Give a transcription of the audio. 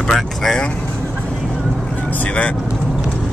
Back now, you can see that.